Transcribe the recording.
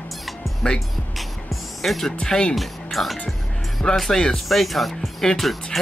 Make entertainment content. When I say it's fake content, entertainment.